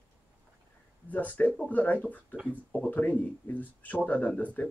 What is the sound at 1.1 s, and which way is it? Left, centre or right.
Speech, left.